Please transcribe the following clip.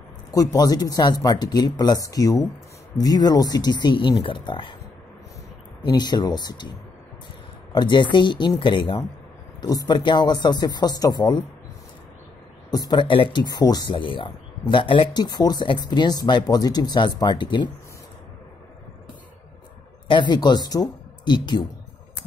कोई positive charge particle plus q v velocity से इन करता है, इनिशियल वेलोसिटी, और जैसे ही इन करेगा तो उस पर क्या होगा, सबसे first of all उस पर इलेक्ट्रिक फोर्स लगेगा। The electric force experienced by positive charge particle F equals to EQ।